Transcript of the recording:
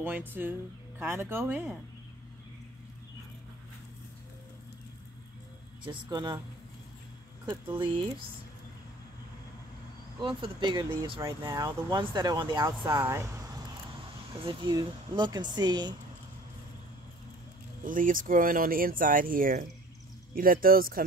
Going to kind of go in. Just gonna clip the leaves. Going for the bigger leaves right now, the ones that are on the outside. Because if you look and see the leaves growing on the inside here, you let those come.